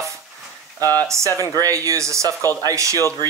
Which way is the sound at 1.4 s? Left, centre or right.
Right.